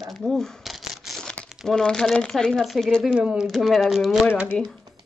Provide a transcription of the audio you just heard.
Uf. Bueno, sale el Charizard secreto y yo me muero aquí.